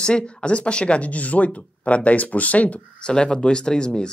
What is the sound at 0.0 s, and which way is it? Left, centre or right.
Speech, left.